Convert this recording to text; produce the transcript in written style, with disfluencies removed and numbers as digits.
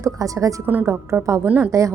তো কাছাকাছি কোনো ডক্টর পাবো না, তাই।